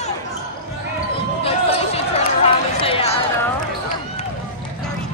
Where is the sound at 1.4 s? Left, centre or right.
Centre.